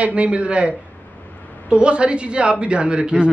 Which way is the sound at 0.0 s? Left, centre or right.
Right.